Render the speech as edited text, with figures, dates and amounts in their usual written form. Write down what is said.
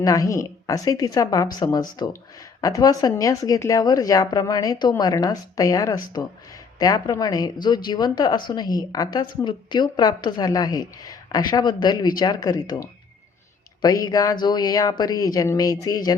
नाही असे तिचा बाप समजतो, अथवा संन्यास घेतल्यावर ज्याप्रमाणे तो मरणास तयार असतो त्याप्रमाणे जो जिवंत असूनही आताच मृत्यू प्राप्त झाला आहे अशाबद्दल विचार करीतो. पैगा जो ययापरी जन्मेची.